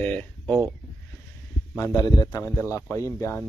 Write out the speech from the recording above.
O mandare direttamente l'acqua agli impianti.